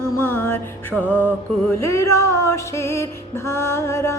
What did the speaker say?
আমার সকল রসের ধারা।